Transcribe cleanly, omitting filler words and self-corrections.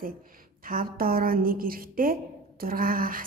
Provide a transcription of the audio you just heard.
5 доороо 1 ирэхдээ 6-аа.